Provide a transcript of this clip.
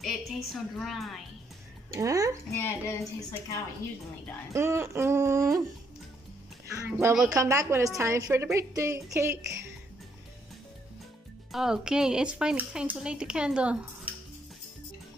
It tastes so dry. Huh? Yeah, it doesn't taste like how it usually does. Mm-mm. Well, we'll come back when it's time for the birthday cake. Okay, it's finally time to light the candle.